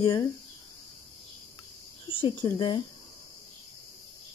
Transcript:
Şu şekilde.